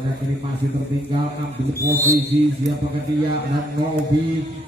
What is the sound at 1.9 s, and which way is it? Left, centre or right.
Speech, centre.